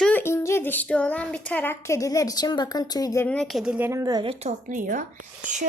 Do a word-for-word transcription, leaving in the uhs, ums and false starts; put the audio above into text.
Şu ince dişli olan bir tarak kediler için, bakın tüylerini kedilerin böyle topluyor. Şu.